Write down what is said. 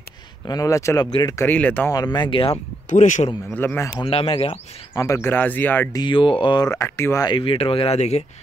तो मैंने बोला चलो अपग्रेड कर ही लेता हूँ। और मैं गया पूरे शोरूम में, मतलब मैं होंडा में गया, वहाँ पर ग्राजिया, डीओ और एक्टिवा, एविएटर वगैरह देखे।